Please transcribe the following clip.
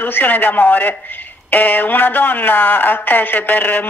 Illusione d'amore. Una donna attese per